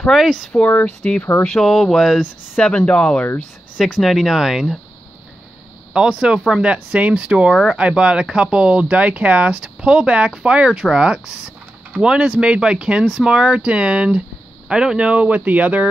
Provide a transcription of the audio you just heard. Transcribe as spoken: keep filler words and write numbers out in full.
Price for Steve Herschel was seven dollars, six ninety-nine. Also from that same store, I bought a couple die-cast pullback fire trucks. One is made by Kinsmart, and I don't know what the other